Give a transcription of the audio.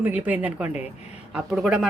మిగిలిపోయింది అనుకోండి, అప్పుడు కూడా.